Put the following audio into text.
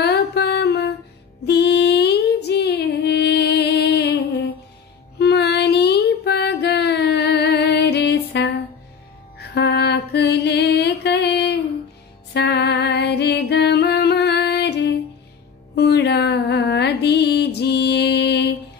प म दीजिए, मनी पगर सा खाक लेकर सारे गम मारे उड़ा दीजिए।